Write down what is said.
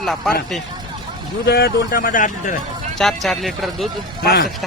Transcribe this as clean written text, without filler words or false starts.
Party. दूध दोन टायमात 8 लिटर आहे. 4-4 लिटर दूध. 65.